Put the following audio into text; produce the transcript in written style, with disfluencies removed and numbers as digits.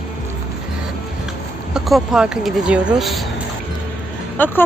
Aqua Park'a gidiyoruz. Aqua